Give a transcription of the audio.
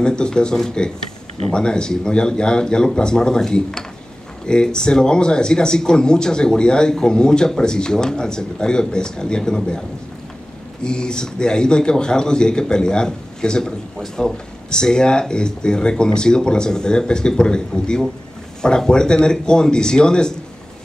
Ustedes son los que nos van a decir, ¿no? Ya lo plasmaron aquí. Se lo vamos a decir así con mucha seguridad y con mucha precisión al secretario de Pesca el día que nos veamos. Y de ahí no hay que bajarnos y hay que pelear que ese presupuesto sea reconocido por la Secretaría de Pesca y por el Ejecutivo para poder tener condiciones.